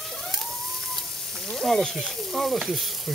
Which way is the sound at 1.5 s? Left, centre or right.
Centre.